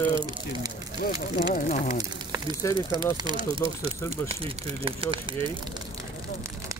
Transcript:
Biserica noastră ortodoxă sârbă și credincioșii ei.